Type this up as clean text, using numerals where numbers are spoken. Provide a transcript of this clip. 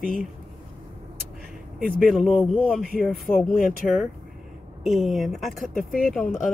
It's been a little warm here for winter, and I cut the fan on the other.